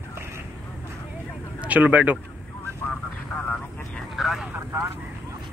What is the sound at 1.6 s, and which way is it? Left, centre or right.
Speech, right.